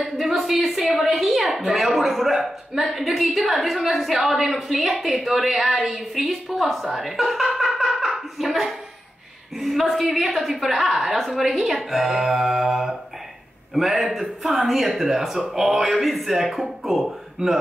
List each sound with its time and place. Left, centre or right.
0.0 s a woman's voice: centre
0.9 s a sound: centre
1.8 s a woman's voice: centre
17.4 s speech: centre